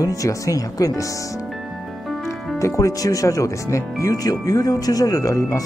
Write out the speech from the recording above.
土日が1100円です。で、これ駐車場ですね。有料駐車場であります。